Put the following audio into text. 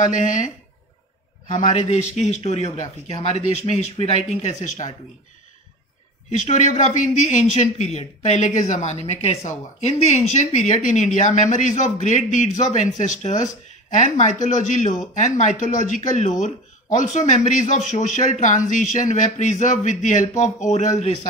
वाले हैं हमारे देश की हिस्टोरियोग्राफी, कि हमारे देश में हिस्ट्री राइटिंग कैसे स्टार्ट हुई। Historiography in the ancient period, पहले के जमाने में कैसा हुआ। In the ancient period in India, memories of great deeds of ancestors and mythological lore, also memories of social transition were preserved with the help of oral.